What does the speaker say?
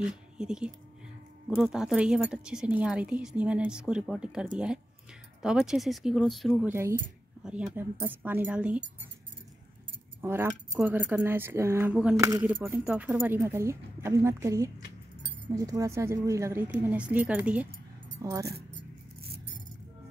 ये देखिए ग्रोथ आ तो रही है बट अच्छे से नहीं आ रही थी, इसलिए मैंने इसको रिपोर्टिंग कर दिया है। तो अब अच्छे से इसकी ग्रोथ शुरू हो जाएगी। और यहाँ पे हम बस पानी डाल देंगे। और आपको अगर करना है बोगनविलिया की रिपोर्टिंग तो आप फरवरी में करिए, अभी मत करिए। मुझे थोड़ा सा ज़रूरी लग रही थी, मैंने इसलिए कर दी है। और।